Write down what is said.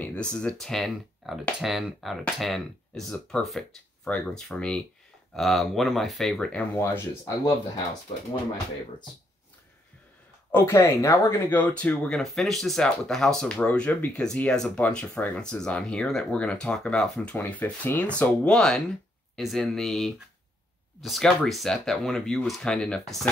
This is a 10 out of 10 out of 10. This is a perfect fragrance for me. One of my favorite Amouages. I love the house, but one of my favorites. Okay, now we're going to go to, we're going to finish this out with the House of Roja because he has a bunch of fragrances on here that we're going to talk about from 2015. So one is in the Discovery set that one of you was kind enough to send.